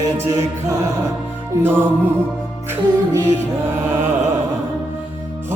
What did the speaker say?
죄가 너무 큼이라.